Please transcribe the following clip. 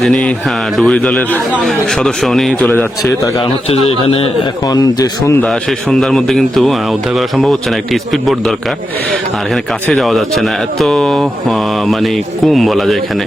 যিনি ডুবুরি দলের সদস্য উনি চলে যাচ্ছে। তার কারণ হচ্ছে যে এখানে এখন যে সন্ধ্যা, সেই সন্ধ্যার মধ্যে কিন্তু উদ্ধার করা সম্ভব হচ্ছে না। একটি স্পিড বোট দরকার, আর এখানে কাছে যাওয়া যাচ্ছে না, এত মানে কুম বলা যায় এখানে।